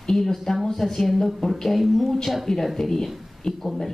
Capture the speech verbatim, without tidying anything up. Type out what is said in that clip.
Y lo estamos haciendo porque hay mucha piratería y comercialización.